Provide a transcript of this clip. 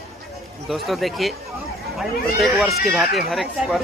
दोस्तों देखिए, प्रत्येक वर्ष की भांति हर एक वर्ष।